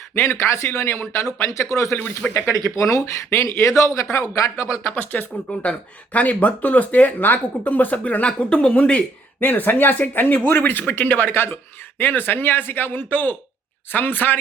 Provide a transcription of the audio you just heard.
నేను కాశీలోనే ఉంటాను, పంచక్రోశులు విడిచిపెట్టి ఎక్కడికి పోను. నేను ఏదో ఒక తర ఒక ఘాట్ లోపల తపస్సు చేసుకుంటూ ఉంటాను. కానీ భక్తులు వస్తే నాకు కుటుంబ సభ్యులు, నా కుటుంబం ఉంది. నేను సన్యాసి అంటే అన్ని ఊరు విడిచిపెట్టిండేవాడు కాదు. నేను సన్యాసిగా ఉంటూ సంసారి.